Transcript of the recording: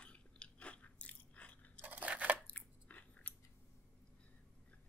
(no speech)